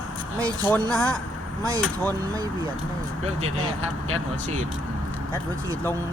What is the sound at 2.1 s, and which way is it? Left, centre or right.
Speech, centre.